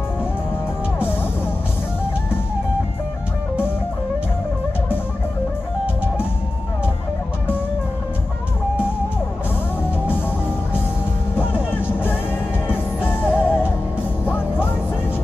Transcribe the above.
Wann ich dich seh, dann weiß ich.